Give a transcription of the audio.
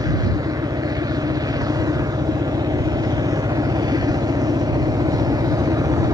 (no speech)